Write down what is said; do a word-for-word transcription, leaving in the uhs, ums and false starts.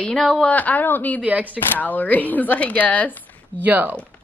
You know what? I don't need the extra calories, I guess. Yo.